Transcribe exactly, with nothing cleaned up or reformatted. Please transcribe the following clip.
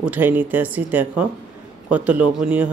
উঠাই নিতে আসি। দেখো কত লোভনীয়।